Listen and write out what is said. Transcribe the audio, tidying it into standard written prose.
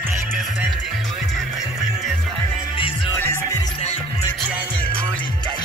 Только в Санте ходит, мне звонят из улиц, перестали, но я не улик.